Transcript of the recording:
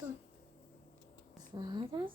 Зараз.